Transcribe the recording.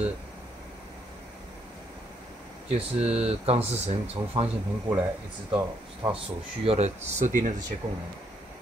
就是钢丝绳从方向盘过来，一直到它所需要的设定的这些功能。